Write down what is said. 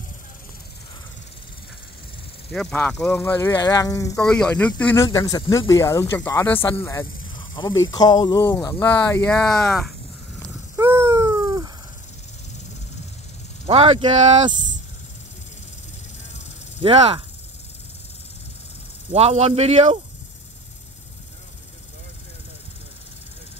Cái park luôn rồi, bây giờ đang có cái vòi nước tưới nước đang xịt nước bây giờ luôn cho cỏ nó xanh lại, không có bị khô luôn lận á. Yeah. Marcus. Yeah. Want one video?